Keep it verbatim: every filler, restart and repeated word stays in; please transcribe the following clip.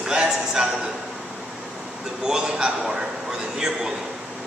Glass inside of the, the boiling hot water, or the near boiling.